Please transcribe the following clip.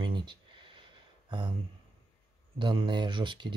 Заменить данные жесткие.